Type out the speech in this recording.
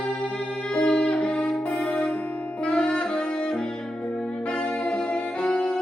(no speech)